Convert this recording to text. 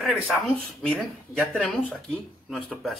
Regresamos, miren, ya tenemos aquí nuestro pedacito.